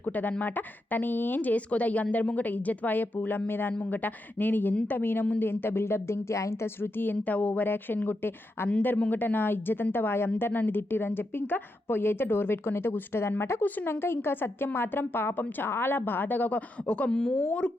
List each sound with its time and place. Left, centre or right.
0.0 s speech: left
6.9 s speech: left
7.3 s speech: left
8.0 s a woman's voice: left
16.8 s speech: centre